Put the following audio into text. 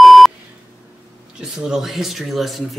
Just a little history lesson for